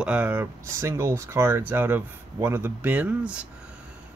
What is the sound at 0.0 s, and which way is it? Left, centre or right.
Speech, centre.